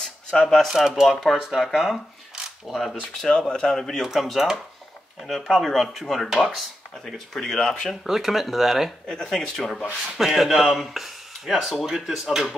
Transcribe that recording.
Side-by-side blogparts.com. We'll have this for sale by the time the video comes out, and probably around 200 bucks. I think it's a pretty good option. Really committing to that, eh? I think it's 200 bucks. And yeah, so we'll get this other